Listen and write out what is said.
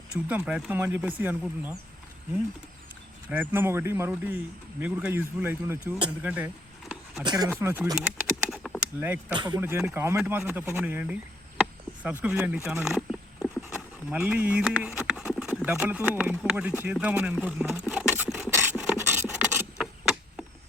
చూద్దాం ప్రయత్నం అని చెప్పేసి అనుకుంటున్నా. ప్రయత్నం ఒకటి, మరొకటి మీకు కూడా యూస్ఫుల్ అవుతుండొచ్చు. ఎందుకంటే అక్కడ వస్తుండొచ్చు వీడియో. లైక్ తప్పకుండా చేయండి, కామెంట్ మాత్రం తప్పకుండా చేయండి, సబ్స్క్రైబ్ చేయండి ఛానల్. మళ్ళీ ఇదే డబ్బులతో ఇంకొకటి చేద్దామని అనుకుంటున్నా.